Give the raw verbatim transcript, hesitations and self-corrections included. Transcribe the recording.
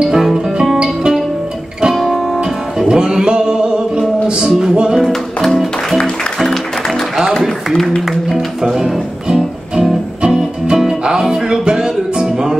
One more glass of wine, I'll be feeling fine. I'll feel better tomorrow.